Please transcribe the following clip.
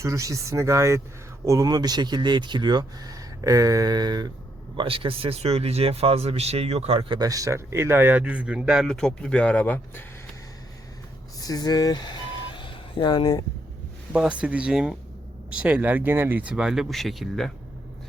Sürüş hissini gayet olumlu bir şekilde etkiliyor. Başka size söyleyeceğim fazla bir şey yok arkadaşlar. Eli ayağı düzgün, derli toplu bir araba. Size yani bahsedeceğim şeyler genel itibariyle bu şekilde.